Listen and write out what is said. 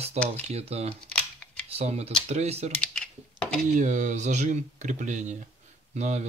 Вставки — это сам этот трейсер и зажим крепления на.